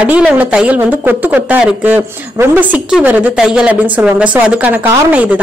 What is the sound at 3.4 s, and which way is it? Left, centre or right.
Speech, centre.